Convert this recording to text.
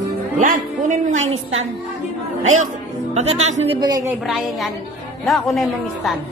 Lan, kunin mo nga yung stand. Ayos, pagkatapos nung ibigay kay Brian yan, no, kunin mo yung stand.